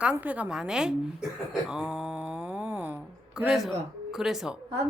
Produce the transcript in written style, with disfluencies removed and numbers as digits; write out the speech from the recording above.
깡패가 많해? 어. 그래서.